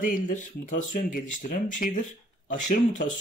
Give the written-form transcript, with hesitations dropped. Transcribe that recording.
Değildir. Mutasyon geliştiren bir şeydir. Aşırı mutasyon.